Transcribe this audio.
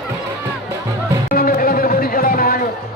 ক্লাবের পরিচালনায়।